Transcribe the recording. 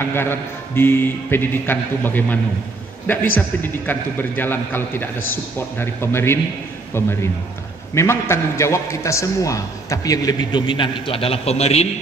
Anggaran di pendidikan itu bagaimana? Tidak bisa pendidikan itu berjalan kalau tidak ada support dari pemerintah. Memang tanggung jawab kita semua, tapi yang lebih dominan itu adalah pemerintah.